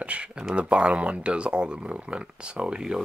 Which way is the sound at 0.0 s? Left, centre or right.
Right.